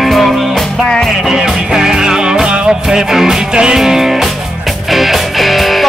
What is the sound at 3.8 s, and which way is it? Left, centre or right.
Music, centre.